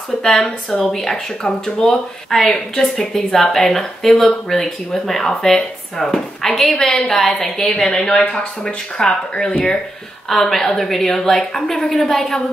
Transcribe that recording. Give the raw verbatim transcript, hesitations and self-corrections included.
With them, so they'll be extra comfortable. I just picked these up and they look really cute with my outfit, so I gave in, guys, I gave in. I know I talked so much crap earlier on my other video, like I'm never gonna buy Calvin.